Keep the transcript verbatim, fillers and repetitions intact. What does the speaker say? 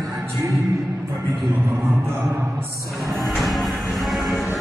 Один победила команда.